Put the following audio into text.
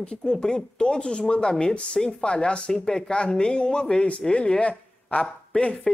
Que cumpriu todos os mandamentos sem falhar, sem pecar nenhuma vez. Ele é a perfeição.